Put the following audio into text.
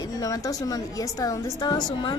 Levantó su mano y hasta donde estaba su mano.